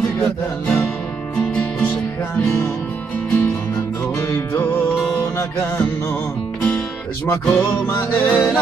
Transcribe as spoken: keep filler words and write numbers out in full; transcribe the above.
Δεν καταλάβω πως σε χάνω, τον ανόητο να κάνω. Πες μου ακόμα ένα.